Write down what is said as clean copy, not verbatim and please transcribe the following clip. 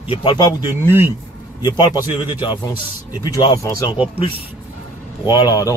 Je ne parle pas pour te nuire. Je parle parce que je veux que tu avances. Et puis tu vas avancer encore plus. Voilà. Donc,